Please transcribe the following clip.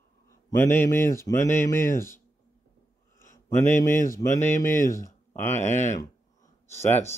My name is, my name is, my name is, my name is, I am Sat.